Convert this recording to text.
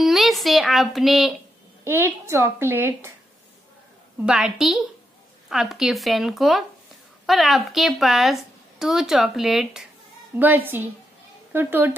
इनमें से आपने एक चॉकलेट बांटी आपके फ्रेंड को और आपके पास 2 चॉकलेट बची, तो टोटल।